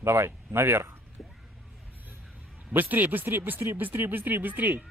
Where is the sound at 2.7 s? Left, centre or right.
Right.